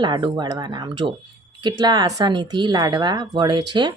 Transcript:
લાડુ વાળવાના. આમ જો, કેટલા આસાનીથી લાડવા વળે છે.